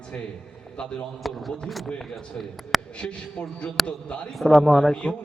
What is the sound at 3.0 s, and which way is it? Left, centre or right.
Speech, left.